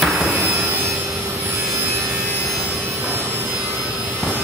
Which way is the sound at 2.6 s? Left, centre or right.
Right.